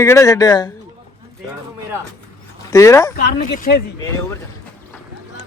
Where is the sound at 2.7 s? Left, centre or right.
Centre.